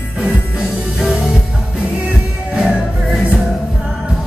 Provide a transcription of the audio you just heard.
I feel the embers of my